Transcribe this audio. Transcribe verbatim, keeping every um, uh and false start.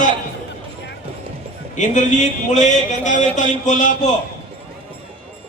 Indrajit Mule, Gangavesh Talim, Kolhapur.